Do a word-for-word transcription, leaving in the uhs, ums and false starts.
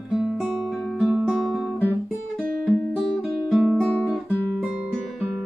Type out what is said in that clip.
(no speech)